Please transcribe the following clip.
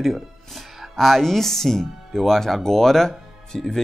Aí sim, eu acho, agora vem.